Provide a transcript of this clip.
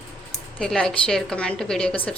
ते like, share, comment, video को।